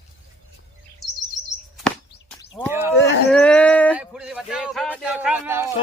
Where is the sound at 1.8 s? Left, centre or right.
Centre.